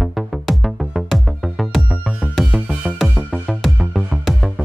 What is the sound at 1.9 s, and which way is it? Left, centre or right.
Music, centre.